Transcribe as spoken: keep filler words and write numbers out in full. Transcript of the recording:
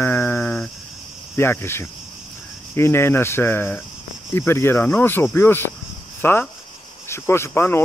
διάκριση. Είναι ένας ε, υπεργερανός ο οποίος θα σηκώσει πάνω.